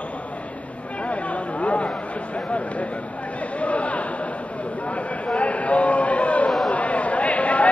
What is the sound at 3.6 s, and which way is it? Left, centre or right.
Chatter, left.